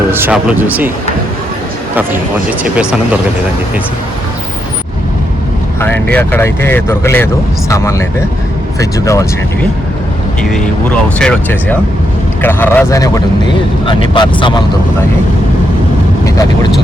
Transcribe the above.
షాప్లో చూసి అతనికి ఫోన్ చేసి చెప్పేస్తాను దొరకలేదని చెప్పేసి. హాయ్ అండి, అక్కడ అయితే దొరకలేదు సామాన్లు అయితే, ఫ్రిడ్జ్ కావాల్సినవి. ఇది ఊరు అవుట్ సైడ్ వచ్చేసా. ఇక్కడ హర్రాజ్ అని ఒకటి ఉంది, అన్ని పాత సామాన్లు దొరుకుతాయి. మీకు అది కూడా.